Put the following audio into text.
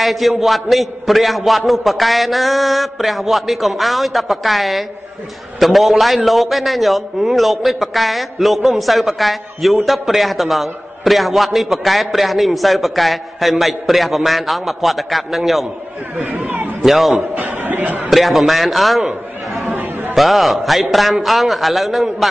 ជាងវត្តនេះ ព្រះវត្តនោះប៉កែណា ព្រះវត្តនេះកុំឲ្យតែប៉កែ។ ដបងឡើយលោកឯណាញោម លោកនេះប៉កែ លោកនោះមិនសូវប៉កែ យូរទៅព្រះត្មង ព្រះវត្តនេះប៉កែ ព្រះនេះមិនសូវប៉កែ ហើយមិនព្រះប្រមាណអង្គមកផាត់កັບហ្នឹងញោម ញោមព្រះប្រមាណអង្គបើហើយ5អង្គឥឡូវហ្នឹង។